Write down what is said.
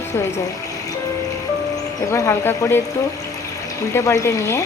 হয়ে যায়। এবার হালকা করে একটু উল্টে পাল্টে নিয়ে।